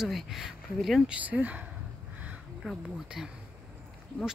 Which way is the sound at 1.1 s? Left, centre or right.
Right.